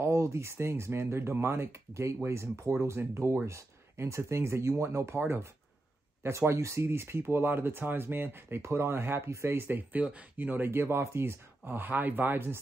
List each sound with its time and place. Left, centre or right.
0.0 s speech: right